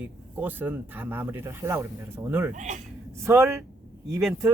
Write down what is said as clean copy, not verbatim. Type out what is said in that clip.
꽃은 다 마무리를 하려고 합니다. 그래서 오늘 설 이벤트.